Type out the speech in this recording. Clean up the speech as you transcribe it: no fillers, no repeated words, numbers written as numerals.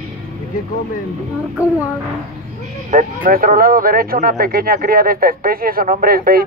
¿Y qué comen? ¿Cómo hago? De nuestro lado derecho, una pequeña cría de esta especie, su nombre es Baby.